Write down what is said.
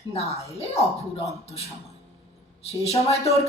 না এলে অফুরন্ত সময়। সে সময় তোর।